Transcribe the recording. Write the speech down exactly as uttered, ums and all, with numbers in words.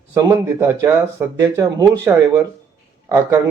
संबंधिताच्या सध्याच्या मूळ शाळेवर आकारणी.